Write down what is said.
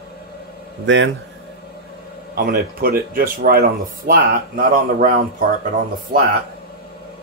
Then I'm going to put it just right on the flat, not on the round part, but on the flat.